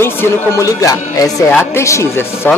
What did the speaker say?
Ensino como ligar. Essa é a ATX, é só.